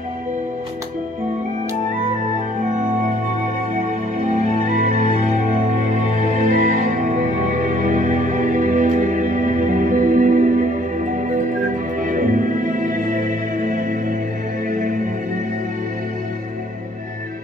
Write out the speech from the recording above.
(no speech)